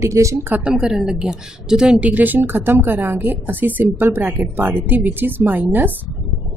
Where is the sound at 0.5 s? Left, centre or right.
Centre.